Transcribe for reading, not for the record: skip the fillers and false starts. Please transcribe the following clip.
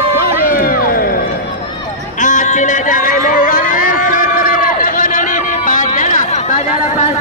At sinadya kay Morales. Short rin ang na ni Padala. Padala.